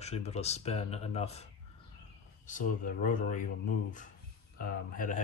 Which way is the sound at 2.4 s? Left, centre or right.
Left.